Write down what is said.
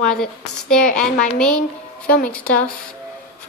Why that's there, and my main filming stuff.